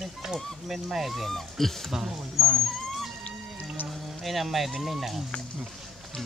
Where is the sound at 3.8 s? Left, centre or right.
Left.